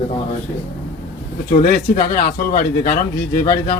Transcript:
তো চলে এসেছি তাদের আসল বাড়িতে, কারণ কি যে বাড়িতে।